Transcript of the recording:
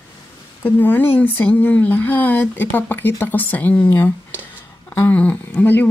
Good morning sa inyong lahat. Ipapakita ko sa inyo ang maliwanag.